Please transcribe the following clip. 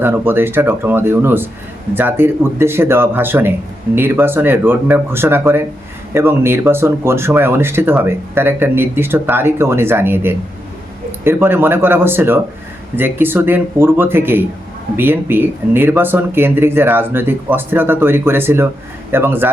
প্রধান উপদেষ্টা ডক্টর মোহাম্মদ ইউনূস জাতির উদ্দেশ্যে দেওয়া ভাষণে নির্বাচনের রোডম্যাপ ঘোষণা করেন এবং নির্বাচন কোন সময় অনুষ্ঠিত হবে তার একটা নির্দিষ্ট তারিখও উনি জানিয়ে দেন। এরপরে মনে করা হচ্ছিল যে কিছুদিন পূর্ব থেকেই বিএনপি নির্বাচন কেন্দ্রিক যে রাজনৈতিক অস্থিরতা তৈরি করেছিল এবং